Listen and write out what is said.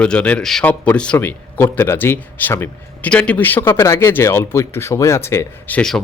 প্রয়োজনের সব পরিশ্রমই করতে রাজি শামীম। টি-20 বিশ্বকাপের আগে যে অল্প একটু সময় আছে, সে সময়।